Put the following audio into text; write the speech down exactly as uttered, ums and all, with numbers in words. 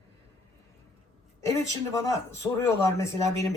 Evet, şimdi bana soruyorlar mesela benim